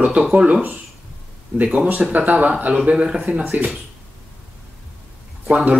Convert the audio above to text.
Protocolos de cómo se trataba a los bebés recién nacidos. Cuando